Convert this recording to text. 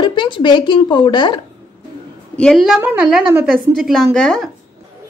1 pinch baking powder. எல்லாமே நல்லா நம்ம பிசைஞ்சுக்கலாங்க.